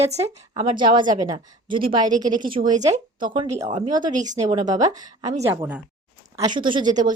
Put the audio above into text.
আছে, আমার যাওয়া যাবে না। যদি বাইরে গেলে কিছু হয়ে যায় তখন আমি অত রিস্ক নেবো না বাবা, আমি যাব না। আশুতোষও যেতে বলছে।